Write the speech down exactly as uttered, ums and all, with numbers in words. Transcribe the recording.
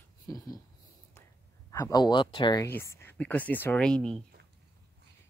Have a water is because it's rainy.